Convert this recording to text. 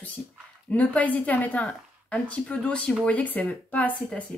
Souci. Ne pas hésiter à mettre un petit peu d'eau si vous voyez que c'est pas assez tassé.